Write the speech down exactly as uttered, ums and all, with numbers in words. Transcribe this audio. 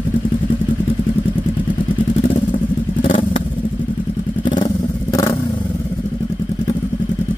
(no speech)